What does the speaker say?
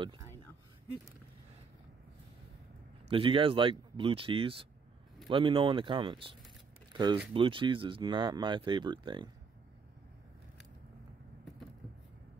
I know. If you guys like blue cheese, let me know in the comments, because blue cheese is not my favorite thing.